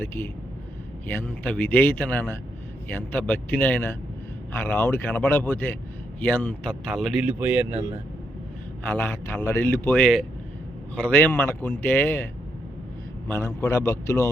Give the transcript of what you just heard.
వారికి ఎంత విధేయత నాన్న, ఎంత భక్తి నాయన. ఆ రాముడు కనబడకపోతే ఎంత తల్లడిల్లిపోయారు నాన్న. అలా తల్లడిల్లిపోయే హృదయం మనకుంటే మనం కూడా భక్తులు.